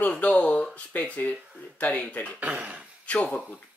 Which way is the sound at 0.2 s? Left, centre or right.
Left.